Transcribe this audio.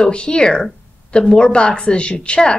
So here, the more boxes you check,